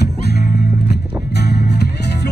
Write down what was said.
(no speech)